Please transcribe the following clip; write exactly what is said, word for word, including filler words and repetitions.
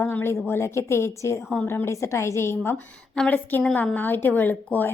നമ്മൾ ഇതുപോലെയൊക്കെ തേച്ച് home remedies try ചെയ്യുമ്പം നമ്മുടെ സ്കിന്ന് നന്നായിട്ട് വെളുക്കുമോ?